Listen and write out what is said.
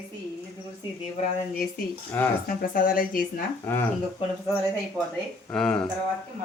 ఇల్లు తుడిచి దీపారాధన చేసి ప్రసాదాలు అయితే చేసిన. ఇంకొక కొన్ని ప్రసాదాలు అయితే అయిపోతాయి. తర్వాత.